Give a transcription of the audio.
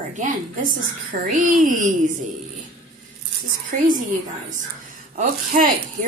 Again, this is crazy. This is crazy, you guys. Okay, here.